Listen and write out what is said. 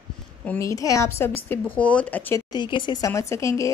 उम्मीद है आप सब इससे बहुत अच्छे तरीके से समझ सकेंगे।